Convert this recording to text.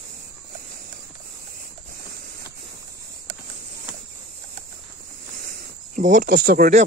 বহুত কষ্ট কৰে দেই।